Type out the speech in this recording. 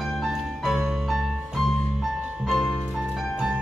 (no speech)